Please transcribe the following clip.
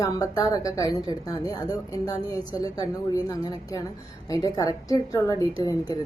56ഒക്കെ കഴിഞ്ഞിട്ട് എടുത്താൽ മതി. അത് എന്താണെന്ന് ചോദിച്ചാൽ കണ്ണ് കുഴിയുന്ന അങ്ങനെയൊക്കെയാണ് അതിന്റെ കറക്റ്റ് ആയിട്ടുള്ള ഡീറ്റെയിൽ എനിക്കറിയില്ല.